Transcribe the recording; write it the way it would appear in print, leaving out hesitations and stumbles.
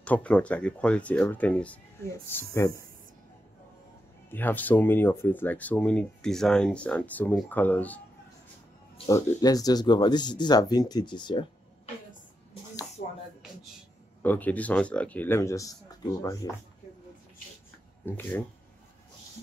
Top notch, like the quality, everything is superb. They have so many of it, like so many designs and so many colors. Let's just go over this. These are vintages, yeah? Yes, this one at the edge. Okay, this one's okay. Let me just go over here. Okay.